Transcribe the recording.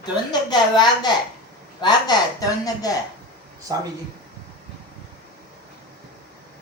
தொன்னுங்க வாங்க வாங்க தொன்னுங்க. சாமிக்கு.